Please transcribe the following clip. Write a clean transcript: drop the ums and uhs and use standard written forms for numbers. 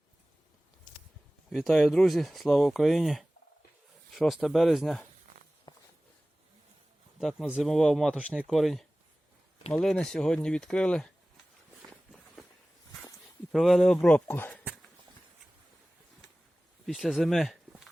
Вітаю, друзі, слава Україні! 6 березня. Так назимував маточний корінь малини. Сьогодні відкрили і провели обробку. Після зими.